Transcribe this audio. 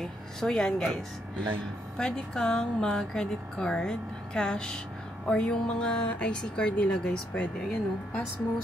So, yan guys. Line. Pwede kang mag-credit card, cash, or yung mga IC card nila guys, pwede. Ayan o, Pasmo,